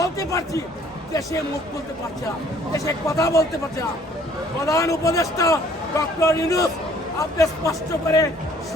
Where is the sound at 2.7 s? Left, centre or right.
Centre.